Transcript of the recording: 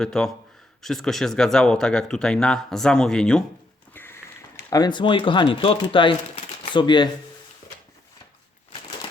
To wszystko się zgadzało tak jak tutaj na zamówieniu. A więc, moi kochani, to tutaj sobie.